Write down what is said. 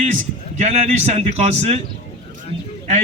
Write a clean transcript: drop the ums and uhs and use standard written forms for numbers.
İSK Genel İş Sendikası.